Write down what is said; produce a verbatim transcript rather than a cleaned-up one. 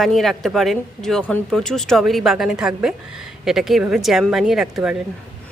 বানিয়ে রাখতে পারেন। যখন প্রচুর স্ট্রবেরি বাগানে থাকবে, এটাকে এভাবে জ্যাম বানিয়ে রাখতে পারেন।